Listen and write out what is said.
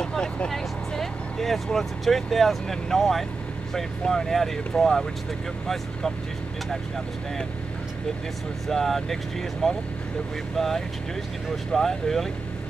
Modifications there? Yes, well, it's a 2009, been flown out here prior, which most of the competition didn't actually understand that this was next year's model that we've introduced into Australia early.